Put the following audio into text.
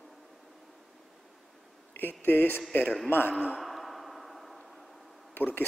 Este es hermano, porque